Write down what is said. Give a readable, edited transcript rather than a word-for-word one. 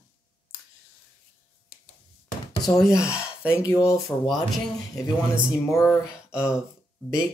So yeah, thank you all for watching. If you want to see more of Big